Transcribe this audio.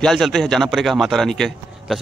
फिलहाल चलते हैं, जाना पड़ेगा माता रानी के।